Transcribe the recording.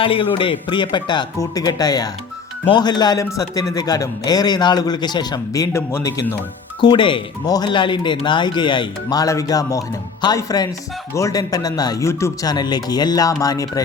മലയാളികളുടെ പ്രിയപ്പെട്ട കൂട്ടുകെട്ടായ മോഹൻലാലും സത്യൻ അന്തിക്കാടും ഏറെ നാളുകൾക്ക് ശേഷം വീണ്ടും ഒന്നിക്കുന്നു. കൂടെ മോഹൻലാലിന്റെ നായികയായി Malavika മോഹനും. Hi friends, golden pen എന്ന യൂട്യൂബ് ചാനലിലേക്ക് എല്ലാ മാന്യ